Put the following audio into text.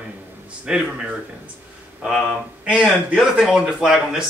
Native Americans. And the other thing I wanted to flag on this